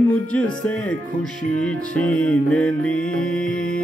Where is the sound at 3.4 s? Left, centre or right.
Left.